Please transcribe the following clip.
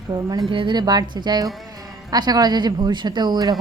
মানে ধীরে ধীরে বাড়ছে। যাই হোক, আশা করা যায় যে ভবিষ্যতেও এরকম।